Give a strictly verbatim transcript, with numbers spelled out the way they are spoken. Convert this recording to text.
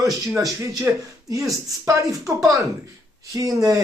Na świecie jest z paliw kopalnych. Chiny,